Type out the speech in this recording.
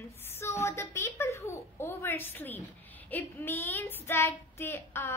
So the people who oversleep, it means that they are